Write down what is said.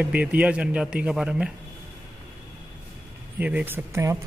बेदिया जनजाति के बारे में ये देख सकते हैं आप।